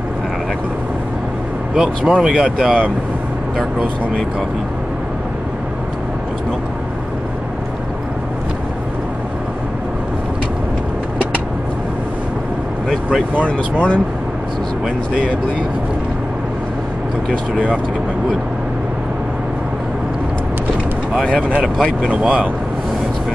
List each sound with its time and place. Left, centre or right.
1.8 s speech: centre
13.5 s speech: left
22.2 s speech: centre